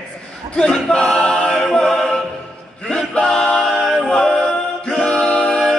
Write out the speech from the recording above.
Goodbye, world. Goodbye, world. Goodbye.